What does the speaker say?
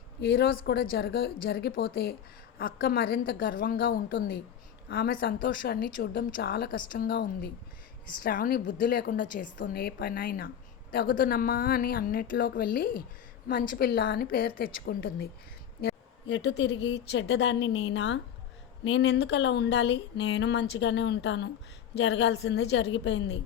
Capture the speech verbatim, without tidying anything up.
ఈరోజు కూడా జరగ జరిగిపోతే అక్క మరింత గర్వంగా ఉంటుంది. ఆమె సంతోషాన్ని చూడడం చాలా కష్టంగా ఉంది. శ్రావణి బుద్ధి లేకుండా చేస్తుంది ఏ పనైనా. తగుదునమ్మా అని అన్నిటిలోకి వెళ్ళి మంచి పిల్ల అని పేరు తెచ్చుకుంటుంది. ఎటు తిరిగి చెడ్డదాన్ని నేనా? నేనెందుకు అలా ఉండాలి? నేను మంచిగానే ఉంటాను. జరగాల్సింది జరిగిపోయింది.